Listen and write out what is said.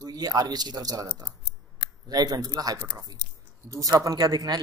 तो ये RVH की तरफ चला जाता, right ventricular hypertrophy. दूसरा अपन क्या देखना है,